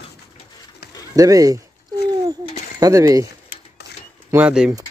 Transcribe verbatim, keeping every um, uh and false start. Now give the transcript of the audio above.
ଦେବେ ନା ଦେବେ? ମୁଁ ଦେବି।